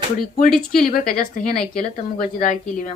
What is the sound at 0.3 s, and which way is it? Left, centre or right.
Speech, left.